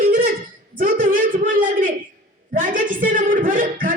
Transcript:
इंग्रज जो तो हेच बोलू लागले, राजाची सेना मुठभर.